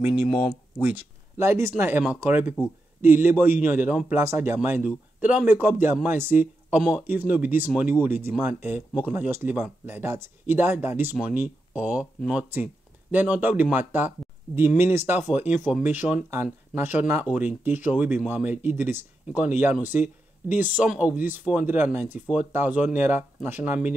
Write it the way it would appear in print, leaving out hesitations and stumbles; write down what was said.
Minimum wage. Like this now, my correct people, the labour union, they don plaster their mind o. They don make up their mind say, omo, if no be this money wey we dey demand, make una just leave am like that. Either than this money or nothing. Then on top the matter, the Minister for Information and National Orientation wey be Mohammed Idris, him come dey yarn say the sum of this 494,000 naira national minimum.